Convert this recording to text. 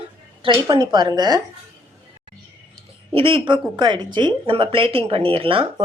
Try பண்ணி பாருங்கள். இது இப்போ குக் ஆகிடுச்சு. நம்ம பிளேட்டிங் பண்ணிடலாம்.